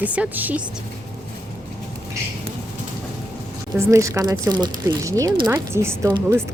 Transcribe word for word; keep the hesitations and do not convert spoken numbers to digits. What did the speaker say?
шість. Знижка на цьому тижні на тісто. Лист.